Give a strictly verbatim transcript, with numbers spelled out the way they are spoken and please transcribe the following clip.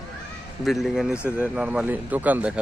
Building এর নিচে যে নর্মালি দোকান দেখা।